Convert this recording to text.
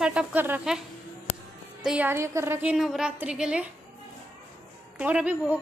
Setup कर रखा है, तैयारियां कर रखी है नवरात्रि के लिए। और अभी भोग।